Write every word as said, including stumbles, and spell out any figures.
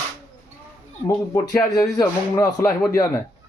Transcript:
মোক পঠিয়াই দিছে, বুজিছ? মোক মানে ওচৰলৈ আহিব দিয়া নাই।